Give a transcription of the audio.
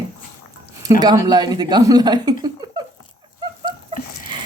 গামলায় নিতে গামলায়।